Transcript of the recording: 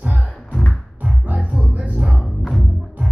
Time. Right foot, let's stomp.